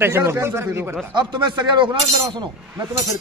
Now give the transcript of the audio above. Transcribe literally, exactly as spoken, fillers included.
Tension मत लो। अब तुम्हें सरिया रोकना, मेरा सुनो, मैं तुम्हें फिर।